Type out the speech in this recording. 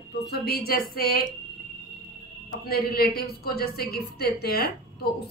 तो सभी जैसे अपने रिलेटिव्स को जैसे गिफ्ट देते हैं तो।